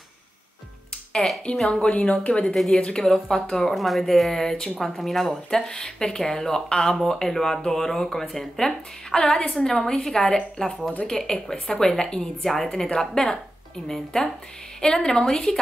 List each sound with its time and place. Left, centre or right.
1.1 s speech: centre
1.7 s speech: left; by 5.6 s centre
5.7 s speech: centre
9.2 s speech: left
9.5 s speech: centre